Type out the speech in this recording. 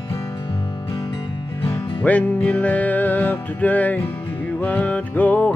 When you left today, you weren't going.